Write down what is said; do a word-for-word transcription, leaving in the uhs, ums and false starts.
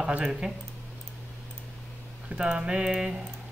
가죠, 이렇게. 그 다음에.